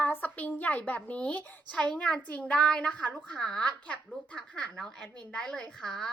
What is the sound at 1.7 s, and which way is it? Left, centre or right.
Speech, centre.